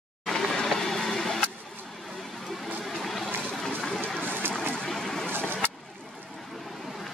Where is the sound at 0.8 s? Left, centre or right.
Centre.